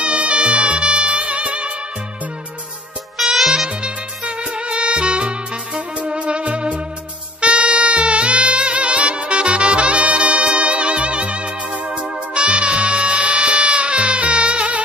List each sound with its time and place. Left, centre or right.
0.0 s music: right
3.2 s music: centre
3.6 s music: right